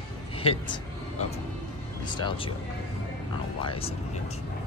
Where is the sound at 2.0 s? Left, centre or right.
Centre.